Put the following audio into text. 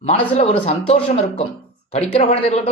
மனசுல ஒரு சந்தோஷம் இருக்கும். படிக்கிற குழந்தைகளுக்கு.